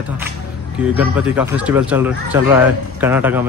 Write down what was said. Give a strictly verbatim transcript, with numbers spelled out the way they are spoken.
था कि गणपति का फेस्टिवल चल चल रहा है कर्नाटका में।